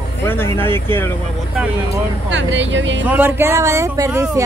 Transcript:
Bueno, si nadie quiere, lo voy a botar mejor. Hombre, yo bien. ¿Por qué la va a desperdiciar?